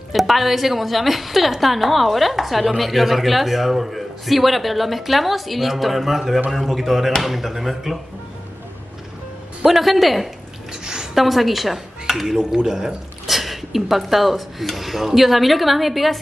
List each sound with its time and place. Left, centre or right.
0.1 s a man's voice: centre
9.7 s a man's voice: centre
10.7 s a sound: right
11.1 s speech: centre
12.6 s speech: right
13.3 s a man's voice: centre